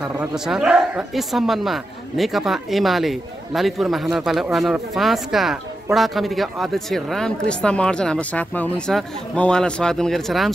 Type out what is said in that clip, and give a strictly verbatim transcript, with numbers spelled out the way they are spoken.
रहेको छ र यस सम्बन्धमा नेकपा एमाले ललितपुर महानगरपालिका वडा नम्बर पाँचका वडा कमिटीका अध्यक्ष रामकृष्ण महर्जन हाम्रो साथमा हुनुहुन्छ। म उहाँलाई स्वागत गर्छु। राम।